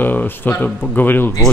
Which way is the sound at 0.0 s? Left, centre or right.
Left.